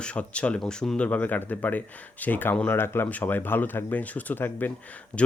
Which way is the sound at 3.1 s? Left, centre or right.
Left.